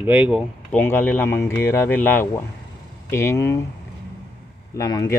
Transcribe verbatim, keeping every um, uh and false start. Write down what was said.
Luego póngale la manguera del agua en la manguera.